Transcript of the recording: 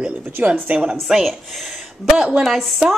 Really, but you understand what I'm saying. But when I saw